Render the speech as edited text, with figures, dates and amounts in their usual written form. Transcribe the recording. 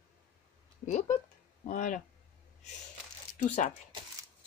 Hop, hop. Voilà. Tout simple.